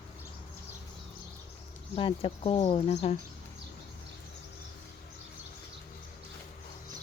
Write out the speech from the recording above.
บ้านเจ้าโก้นะคะ